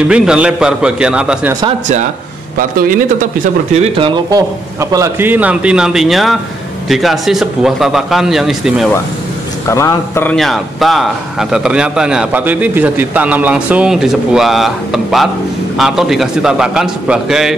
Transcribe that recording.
Dinding dan lebar bagian atasnya saja, batu ini tetap bisa berdiri dengan kokoh, apalagi nanti-nantinya dikasih sebuah tatakan yang istimewa. Karena ternyata, ada ternyatanya, batu ini bisa ditanam langsung di sebuah tempat atau dikasih tatakan sebagai